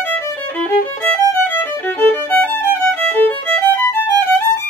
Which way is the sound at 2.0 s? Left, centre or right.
Left.